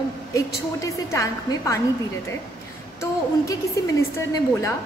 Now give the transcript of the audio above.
एक छोटे से टैंक में पानी पी रहे थे, तो उनके किसी मिनिस्टर ने बोला।